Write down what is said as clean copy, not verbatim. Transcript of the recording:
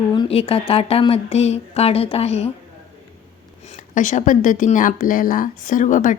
एका ताटामध्ये काढत आहे. अशा पद्धतीने आपल्याला सर्व.